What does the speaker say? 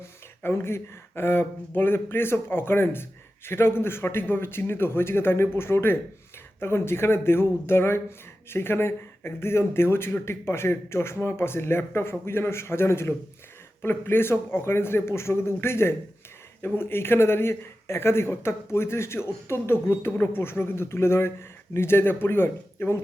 এমনকি বলে যে place of occurrence, সেটাও কিন্তু সঠিকভাবে চিহ্নিত হয়েছে কিনা তা নিয়ে প্রশ্ন ওঠে। তখন যেখানে দেহ উদ্ধার হয় সেইখানে একদিকে যেমন দেহ ছিল, ঠিক পাশে চশমা, পাশে ল্যাপটপ, সব কিছু যেন সাজানো ছিল। ফলে place of occurrence নিয়ে প্রশ্ন কিন্তু উঠেই যায়। এবং এইখানে দাঁড়িয়ে একাধিক অর্থাৎ 35টি অত্যন্ত গুরুত্বপূর্ণ প্রশ্ন কিন্তু তুলে ধরে নির্যাতিতা পরিবার এবং।